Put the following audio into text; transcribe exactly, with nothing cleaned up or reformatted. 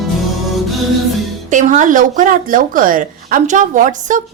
तेव्हा लवकरात लवकर आमच्या व्हॉट्सअप.